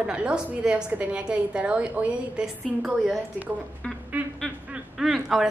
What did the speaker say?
Bueno, los videos que tenía que editar hoy, hoy edité 5 videos, estoy como... Ahora.